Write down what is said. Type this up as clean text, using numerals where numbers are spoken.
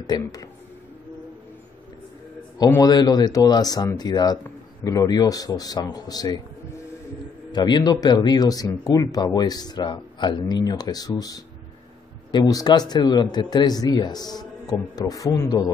Templo. Oh modelo de toda santidad, glorioso San José, que habiendo perdido sin culpa vuestra al niño Jesús, le buscaste durante 3 días con profundo dolor.